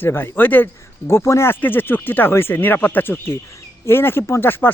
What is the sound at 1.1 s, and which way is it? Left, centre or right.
Speech, left.